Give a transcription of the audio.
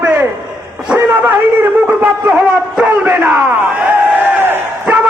সেনাবাহিনীর মুখপাত্র হওয়া চলবে না।